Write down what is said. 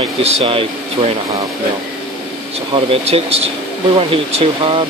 Make this say 3.5 mil. So height of our text, we won't hit it too hard.